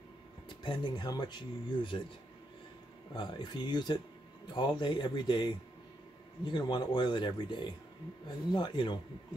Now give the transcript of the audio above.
Depending how much you use it. If you use it all day, every day, you're going to want to oil it every day. And not, you know,